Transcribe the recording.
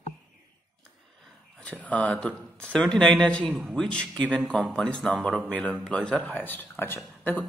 আচ্ছা, তো 79 আছে, in which given companies number of male employees are highest? আচ্ছা, দেখো।